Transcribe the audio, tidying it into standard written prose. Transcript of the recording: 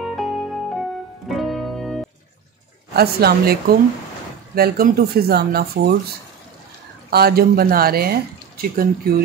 अस्सलाम वालेकुम, welcome to Fizamna foods. आज हम बना रहे हैं चिकन क्यूरी।